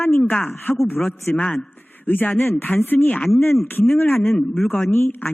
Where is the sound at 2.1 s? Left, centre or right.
Left.